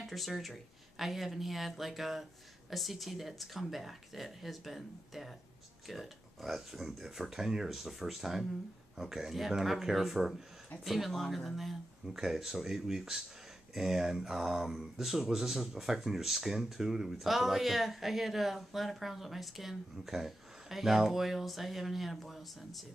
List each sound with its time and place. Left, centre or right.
0.0 s speech: centre